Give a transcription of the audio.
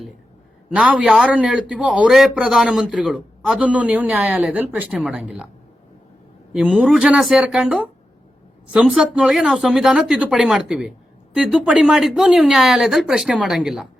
ನಾವು ಯಾರನ್ನು ಹೇಳ್ತೀವೋ ಅವರೇ ಪ್ರಧಾನಮಂತ್ರಿಗಳು, ಅದನ್ನು ನೀವು ನ್ಯಾಯಾಲಯದಲ್ಲಿ ಪ್ರಶ್ನೆ ಮಾಡಂಗಿಲ್ಲ. ಈ ಮೂರು ಜನ ಸೇರ್ಕೊಂಡು ಸಂಸತ್ನೊಳಗೆ ನಾವು ಸಂವಿಧಾನ ತಿದ್ದುಪಡಿ ಮಾಡ್ತೀವಿ, ತಿದ್ದುಪಡಿ ಮಾಡಿದ್ನು ನೀವು ನ್ಯಾಯಾಲಯದಲ್ಲಿ ಪ್ರಶ್ನೆ ಮಾಡಂಗಿಲ್ಲ.